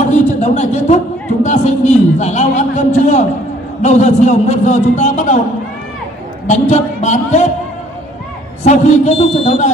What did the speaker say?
Khi trận đấu này kết thúc, chúng ta sẽ nghỉ giải lao ăn cơm trưa. Đầu giờ chiều 1 giờ chúng ta bắt đầu đánh trận bán kết. Sau khi kết thúc trận đấu này.